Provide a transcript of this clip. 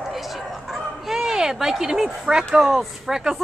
Yes, you are. Hey, I'd like you to meet Freckles. Freckles.